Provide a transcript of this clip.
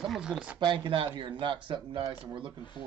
Someone's going to spank it out here and knock something nice, and we're looking forward.